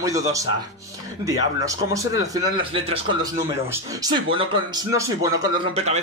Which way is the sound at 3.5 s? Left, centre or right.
Centre.